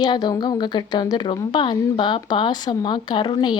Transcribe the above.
தெரியாதவங்க உங்ககிட்ட வந்து ரொம்ப அன்பாக, பாசமாக, கருணையாக.